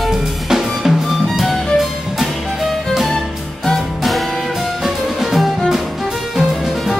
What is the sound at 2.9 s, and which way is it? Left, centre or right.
Music, centre.